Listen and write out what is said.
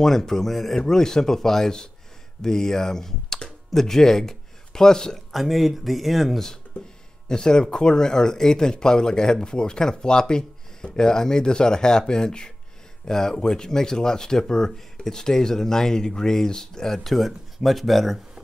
One improvement, it really simplifies the jig. Plus, I made the ends, instead of quarter or eighth inch plywood like I had before, it was kind of floppy. I made this out of half inch, which makes it a lot stiffer. It stays at a 90 degrees to it, much better.